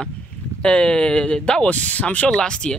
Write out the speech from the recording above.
That was, I'm sure, last year.